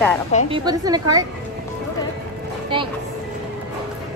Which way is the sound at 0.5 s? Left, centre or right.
Centre.